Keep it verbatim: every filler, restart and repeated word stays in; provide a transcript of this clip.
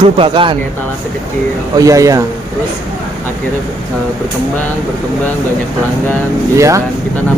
Gerobakan. Kayak etalase kecil. Oh iya iya. Terus akhirnya uh, berkembang, berkembang, banyak pelanggan gitu Iya. kan. Kita.